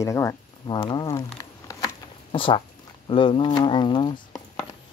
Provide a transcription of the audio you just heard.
Nè các bạn, mà nó sạch lươn nó ăn nó.